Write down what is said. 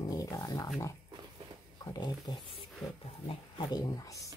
色のね、これですけどね、貼りました。